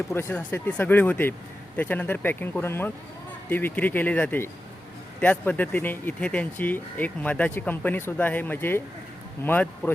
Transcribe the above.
Process असते ती सगळी होते. त्याच्यानंतर पॅकिंग करून मग ती विक्री केली जाते. त्याच पद्धतीने इथे त्यांची एक मधाची कंपनीसुद्धा आहे, म्हणजे मध.